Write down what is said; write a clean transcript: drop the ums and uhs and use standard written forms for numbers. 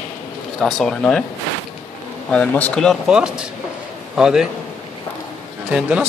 افتح الصور هنا، هذا ال muscular part، هذا tendinous.